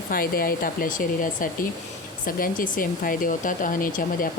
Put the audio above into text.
फायदे आहेत आपल्या शरीरासाठी, सगळ्यांचे सेम फायदे होतात. आणि याच्यामध्ये आपण.